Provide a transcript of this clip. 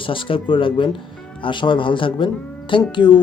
Subscribe করে রাখবেন। আর সবাই ভালো থাকবেন। Thank you.